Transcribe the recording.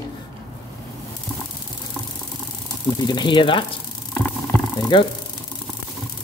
If you can hear that, there you go.